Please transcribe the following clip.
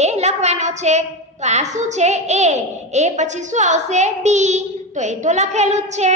લખવાનો છે. તો આ શું છે? એ. એ પછી શું આવશે? બી. તો એ તો લખેલું જ છે.